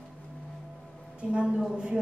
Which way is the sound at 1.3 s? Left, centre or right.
Centre.